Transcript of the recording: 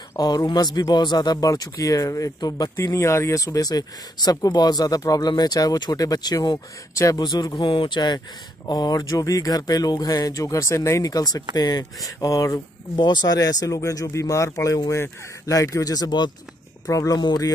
और उमस भी बहुत ज़्यादा बढ़ चुकी है। एक तो बत्ती नहीं आ रही है सुबह से, सबको बहुत ज़्यादा प्रॉब्लम है, चाहे वो छोटे बच्चे हों, चाहे बुज़ुर्ग हों, चाहे और जो भी घर पे लोग हैं जो घर से नहीं निकल सकते हैं। और बहुत सारे ऐसे लोग हैं जो बीमार पड़े हुए हैं, लाइट की वजह से बहुत प्रॉब्लम हो रही है।